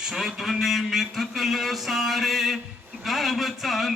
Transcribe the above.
शोधून मी थकलो सारे गाव.